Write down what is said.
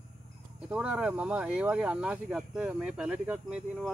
එතකොට අර මම ඒ වගේ අන්නාසි ගත්ත මේ පැල ටිකක් මේ තියෙනවා.